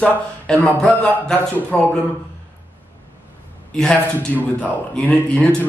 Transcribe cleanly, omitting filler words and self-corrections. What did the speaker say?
And my brother, that's your problem. You have to deal with that one. You need to.